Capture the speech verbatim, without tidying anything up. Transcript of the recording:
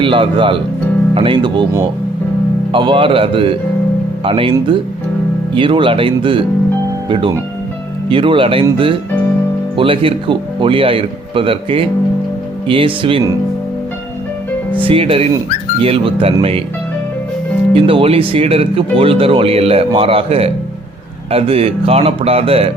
இல்லாததால் அணைந்து போகுமோ, அவ்வாறு அது அணைந்து இருள் அடைந்து விடும். இருள் அடைந்து உலகிற்கு ஒளியாயிருப்பதற்கே இயேசுவின் சீடரின் இயல்பு தன்மை. இந்த ஒளி சீடருக்கு புகழ் தரும் ஒளி அல்ல, மாறாக அது காணப்படாத.